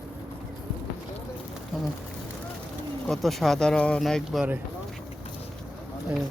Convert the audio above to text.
কত সাধারণ একবারে।